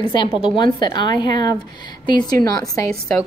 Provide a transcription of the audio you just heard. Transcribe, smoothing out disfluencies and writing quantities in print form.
For example, the ones that I have, these do not say